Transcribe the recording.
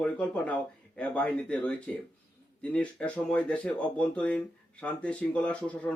পরিকল্পনাও এ বাহিনীতে রয়েছে। তিনি এ সময় দেশের অভ্যন্তরীণ শান্তি শৃঙ্খলা, সুশাসন।